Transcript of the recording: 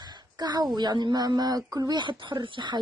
كهو يعني ما كل واحد حر في حياته.